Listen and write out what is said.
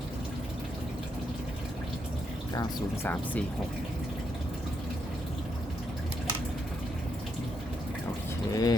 90346 โอเค